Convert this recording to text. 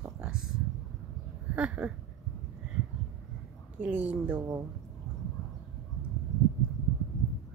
Tocas. Qué lindo.